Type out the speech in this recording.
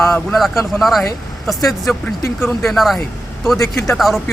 गुन्हा दाखल होणार आहे. तसेच जो प्रिंटिंग करून देणार आहे तो देखील त्यात आरोपी.